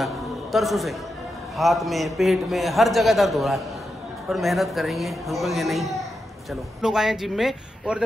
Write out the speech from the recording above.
तरसों से, हाथ में, पेट में, हर जगह दर्द हो रहा है, पर मेहनत करेंगे, रुकेंगे नहीं। चलो लोग आए हैं जिम में और।